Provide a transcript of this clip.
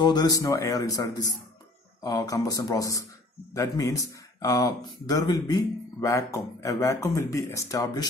So there is no air inside this combustion process. That means there will be vacuum. A vacuum will be established.